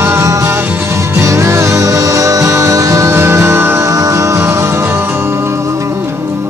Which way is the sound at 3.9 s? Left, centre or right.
Right.